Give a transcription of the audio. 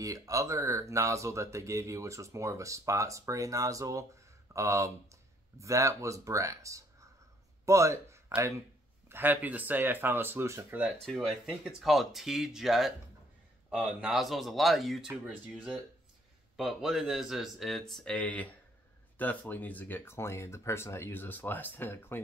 The other nozzle that they gave you, which was more of a spot spray nozzle, that was brass. But I'm happy to say I found a solution for that too. I think it's called TeeJet nozzles. A lot of YouTubers use it. But what it is, is it's a, definitely needs to get cleaned. The person that used this last clean.